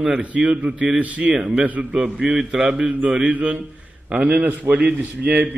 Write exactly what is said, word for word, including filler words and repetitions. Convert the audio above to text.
Αρχείο του Τειρεσία, μέσω του οποίου οι τράπεζες γνωρίζουν αν ένας πολίτης μια.